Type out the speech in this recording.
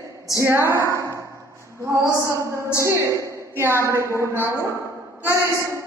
જ્યાં ઘ શબ્દ છે ત્યાં આપણે ગોળ રાઉન્ડ કરીશું.